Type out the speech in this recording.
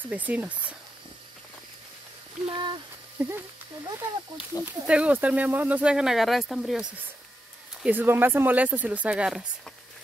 Vecinos. Ma, me gusta los cuchitos. Te gusta, mi amor, no se dejan agarrar, están briosos. Y sus mamás se molestan si los agarras.